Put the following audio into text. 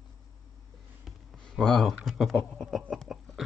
Wow.